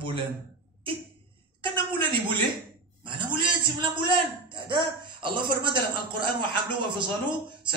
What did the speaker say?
Bulan. Eh, kan 6 bulan ni boleh? Mana boleh 9 bulan? Tak ada. Allah firman dalam Al-Quran, wa hamlu wa fisalu.